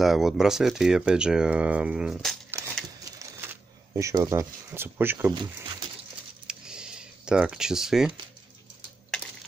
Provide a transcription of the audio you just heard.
Да, вот браслет и опять же еще одна цепочка. Так, часы.